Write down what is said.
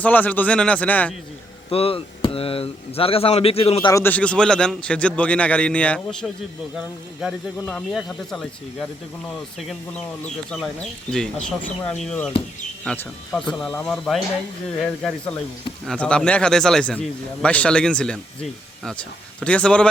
চলা আছে তো জেনে আছে না? জি। তো যার কাছে আমরা বিক্রি করবো তার উদ্দেশ্যে কিছু বইলা দেন, সে জিতবো কিনা গাড়ি নিয়ে? অবশ্যই জিতবো, কারণ গাড়িতে কোনো আমি এক হাতে চালাইছি, গাড়িতে কোনো সেকেন্ড কোনো লোকে চালায় নাই। আর সবসময় আমি ব্যবহার করি। পার্সোনাল, আমার ভাই নাই যে হ্যাঁ গাড়ি চালাইবো। আচ্ছা, তো আপনি এক হাতে চালাইছেন? জি, আমি 22 সালে কিনছিলেন? জি। আচ্ছা, তো ঠিক আছে বড় ভাই।